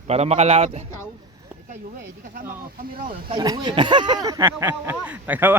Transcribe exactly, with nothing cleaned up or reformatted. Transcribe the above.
Para makalaot. Ikaw? Eh, kayo eh. Di kasama ko kami raw. Kayo eh. Taga.